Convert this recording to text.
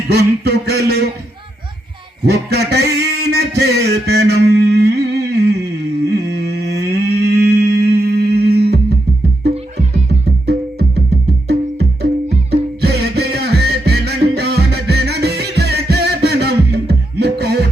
గొంతుకలు ఒక్కటైన చేతనం. జయ జయ హే తెలంగాణ జననీ జయ కేతనం. ముకోటి.